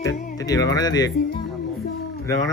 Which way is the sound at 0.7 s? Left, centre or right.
Centre.